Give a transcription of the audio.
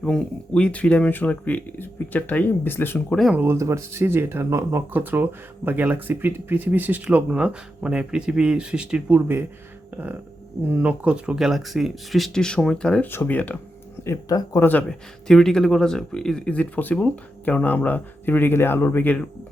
এবং ওই three dimensional পিকচারটাই বিশ্লেষণ করে আমরা বলতে পারছি যে এটা নক্ষত্র বা গ্যালাক্সি, পৃথিবী সৃষ্টি লগ্ন না, মানে পৃথিবী সৃষ্টির পূর্বে নক্ষত্র গ্যালাক্সি সৃষ্টির সময়কালের ছবি এটা। এটা করা যাবে, থিওরিটিক্যালি করা যাবে। Is it possible? কেননা আমরা থিওরিটিক্যালি আলোর বেগের